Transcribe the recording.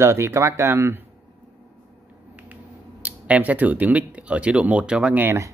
Giờ thì các bác em sẽ thử tiếng mic ở chế độ 1 cho các bác nghe này.